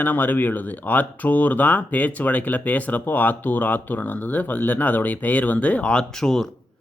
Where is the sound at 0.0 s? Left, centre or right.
Left.